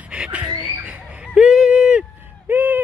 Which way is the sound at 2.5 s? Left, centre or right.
Right.